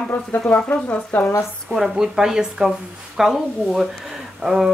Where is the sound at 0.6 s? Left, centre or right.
Left.